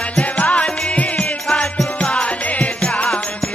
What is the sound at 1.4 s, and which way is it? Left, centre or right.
Music, centre.